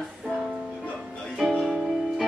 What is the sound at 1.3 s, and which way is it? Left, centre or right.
Music, centre.